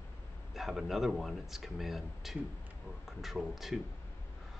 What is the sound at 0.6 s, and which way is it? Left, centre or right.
Speech, centre.